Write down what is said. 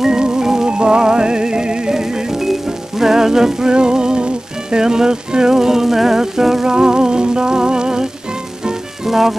There's a thrill in the stillness around us. Love.